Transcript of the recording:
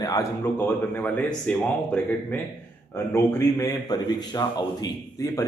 आज हम लोग कवर करने वाले सेवाओं ब्रैकेट में नौकरी में परिवीक्षा अवधि। तो ये